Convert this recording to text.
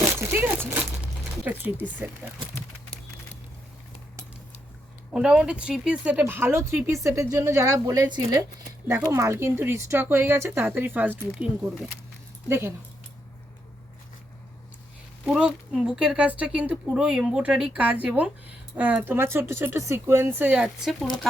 যাচ্ছে, ঠিক আছে? এটা three piece set দেখো। মোটামুটি থ্রি পিস সেটে, ভালো থ্রি পিস সেটের জন্য যারা বলেছিলে, দেখো মাল কিন্তু রিস্টক হয়ে গেছে, তাড়াতাড়ি ফার্স্ট বুকিং করবে। দেখে নাও, পুরো বুকের কাজটা কিন্তু পুরো এমব্রয়ডারি কাজ এবং তোমার ছোট্ট ছোট্ট সিকোয়েন্সে যাচ্ছে পুরো।